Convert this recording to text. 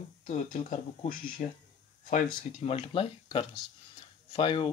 تہٕ تیٚلہِ کَرٕ بہٕ کوٗشِش یَتھ 5 سۭتی مَلٹِپلاے کَرنَس۔ 5۔